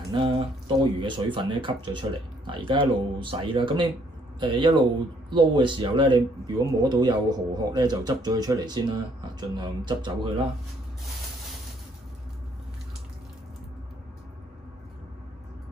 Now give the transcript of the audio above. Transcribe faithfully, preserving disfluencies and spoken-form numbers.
啦，多餘嘅水分咧吸咗出嚟。嗱，而家一路洗啦，咁你誒一路撈嘅時候咧，你如果摸到有蠔殼咧，就執咗佢出嚟先啦，啊，盡量執走佢啦。